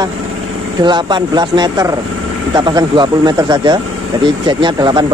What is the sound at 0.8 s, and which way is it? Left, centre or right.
Speech, centre.